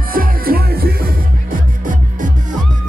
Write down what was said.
2, 3, 4.